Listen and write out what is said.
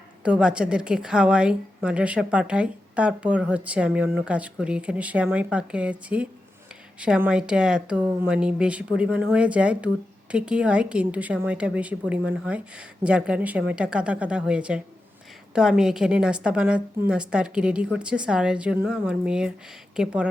তো বাচ্চাদেরকে খাওয়াই, মাদ্রাসা পাঠাই, তারপর হচ্ছে আমি অন্য কাজ করি। এখানে সেমাই পাকিয়েছি। সেমাইটা এত মানে বেশি পরিমাণ হয়ে যায়, দুধ ঠিকই হয় কিন্তু সেমাইটা বেশি পরিমাণ হয়, যার কারণে সেমাইটা কাদা কাদা হয়ে যায়। তো আমি এখানে নাস্তা আর কি রেডি করছি স্যারের জন্য, আমার মেয়েরকে পড়া।